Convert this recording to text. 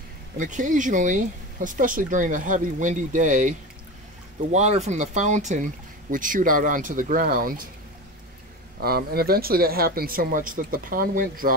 And occasionally, especially during a heavy windy day, the water from the fountain would shoot out onto the ground. And eventually that happened so much that the pond went dry.